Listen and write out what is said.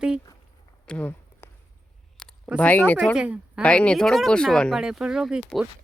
ભાઈને થોડું પૂછવાનું. પડે પણ રોગી.